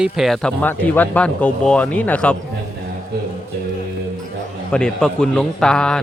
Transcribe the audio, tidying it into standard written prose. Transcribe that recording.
แผ่ธรรมะที่วัดบ้านเกาบอนี้นะครับ พระเดชพระคุณหลวงตา